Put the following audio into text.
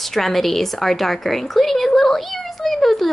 Extremities are darker, including his little ears. Look at those little